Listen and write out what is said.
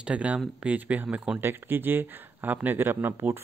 Instagram page पे हमें contact कीजिए। आपने अगर अपना पोर्टफोलियो।